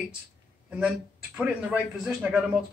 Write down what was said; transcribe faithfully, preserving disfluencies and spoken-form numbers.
And then to put it in the right position, I got to multiply.